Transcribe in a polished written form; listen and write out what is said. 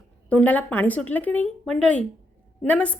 तोंडाला पाणी सुटलं की नाही मंडळी? नमस्कार.